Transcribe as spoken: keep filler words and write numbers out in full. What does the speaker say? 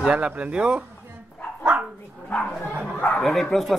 ¿Ya la aprendió?